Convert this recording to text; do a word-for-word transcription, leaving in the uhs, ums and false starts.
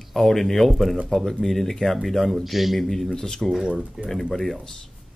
out in the open in a public meeting. It can't be done with Jamie meeting with the school or Yeah. anybody else.